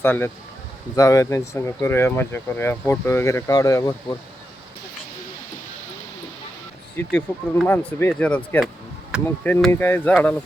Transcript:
चाललेत. जाऊया त्यांच्या संग, करूया मजा करूया, फोटो वगैरे काढूया भरपूर. सिटी फुकरून माणसं बेजारच केलं. मग त्यांनी काय झाडाला.